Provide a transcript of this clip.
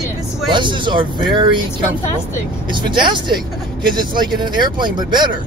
Buses are very comfortable. Fantastic. It's fantastic because it's like in an airplane, but better.